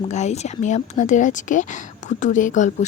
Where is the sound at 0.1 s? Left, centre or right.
Left.